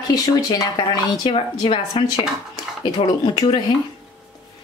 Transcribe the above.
રાખીશું, જેના કારણે નીચે જે વાસણ છે એ થોડું ઊંચું રહે.